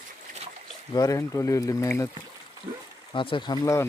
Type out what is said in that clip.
गरे टोलीहरूले मेहनत माछा खाम्ला।